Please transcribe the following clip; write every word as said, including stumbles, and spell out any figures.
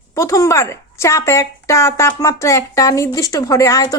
প্রথমবার চাপ একটা, তাপমাত্রা একটা, নির্দিষ্ট ভরে আয়তন।